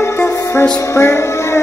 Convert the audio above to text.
The first bird.